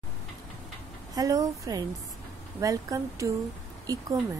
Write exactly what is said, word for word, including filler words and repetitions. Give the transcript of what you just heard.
Hello friends, welcome to EcoMath.